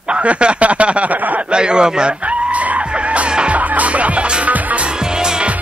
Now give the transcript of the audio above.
Later on, man.